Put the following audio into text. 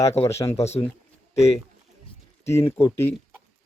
लाख वर्षांपासून ते 3 कोटी.